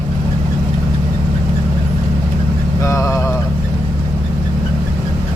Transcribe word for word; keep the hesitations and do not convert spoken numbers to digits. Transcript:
ก็